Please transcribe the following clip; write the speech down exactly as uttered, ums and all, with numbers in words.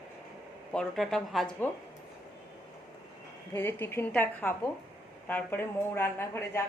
পরোটাটা ভাজবো, ভেজে টিফিনটা খাবো, তারপরে মৌ রান্নাঘরে যা।